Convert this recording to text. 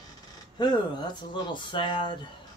Ooh, that's a little sad.